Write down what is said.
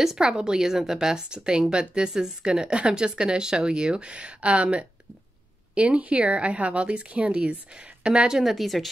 This probably isn't the best thing, but I'm just gonna show you. In here, I have all these candies. Imagine that these are